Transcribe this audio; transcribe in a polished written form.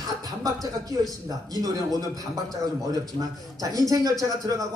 다 반박자가 끼어 있습니다. 이 노래는 오늘 반박자가 좀 어렵지만, 자, 인생열차가 들어가고.